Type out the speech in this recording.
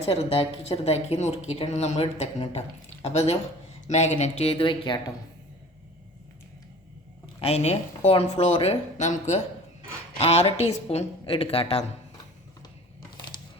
ചെറുതാക്കി ചെറുതാക്കി നുറുക്കിയിട്ടാണ് നമ്മൾ എടുത്തേക്കുന്നത് കേട്ടോ. അപ്പോൾ ഇത് മാഗ്നറ്റ് ചെയ്ത് വെക്കാം കേട്ടോ. അതിന് കോൺഫ്ലോർ നമുക്ക് 6 ടീസ്പൂൺ എടുക്കാം കേട്ടോ.